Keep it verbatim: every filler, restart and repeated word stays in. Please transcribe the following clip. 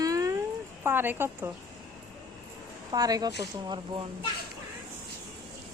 পারে কত, পারে কত তোমার বোন।